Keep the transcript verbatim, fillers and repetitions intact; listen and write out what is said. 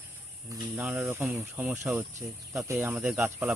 নানা রকম সমস্যা হচ্ছে, তাতে আমাদের গাছপালা।